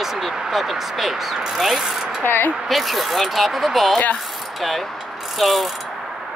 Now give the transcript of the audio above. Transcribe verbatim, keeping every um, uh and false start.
Into fucking space, right? Okay. Picture it. We're on top of a ball. Yeah. Okay. So.